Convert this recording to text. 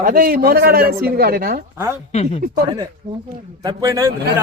అదే ఈ మోనగాడ సీన్ గాడేనా? ఆయనే. తప్పిపోయిందా?